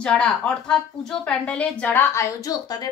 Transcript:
যারা, অর্থাৎ পুজো প্যান্ডেলের যারা আয়োজক, তাদের।